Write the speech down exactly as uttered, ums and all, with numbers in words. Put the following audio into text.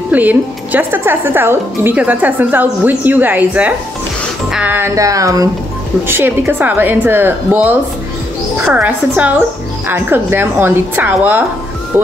Plain, just to test it out, because I tested it out with you guys, eh? And um, shape the cassava into balls, press it out, and cook them on the tawa.